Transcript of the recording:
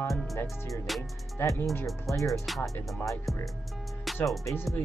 Next to your name, that means your player is hot in the MyCareer. So basically,